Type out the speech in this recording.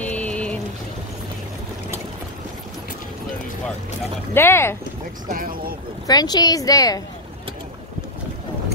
Where do you park? There. Next aisle over. Frenchie is there.